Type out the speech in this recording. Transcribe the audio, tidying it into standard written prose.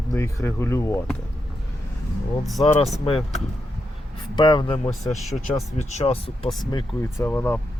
Їх регулювати. От зараз ми впевнимося, що час від часу посмикується вона.